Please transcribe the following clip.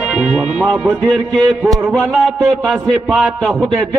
ورما بدیر کې کور والا تو تاسو پات خدای.